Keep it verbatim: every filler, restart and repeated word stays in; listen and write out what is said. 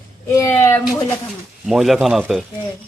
এ মহিলা থানা। মহিলা থানাতে। হ্যাঁ।